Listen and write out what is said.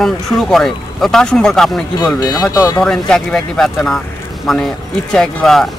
শুরু করে, তো তার সম্পর্কে আপনি কি বলবেন? হয়তো ধরেন চাকরি বাকরি পাচ্ছে না, মানে ইচ্ছা কিংবা।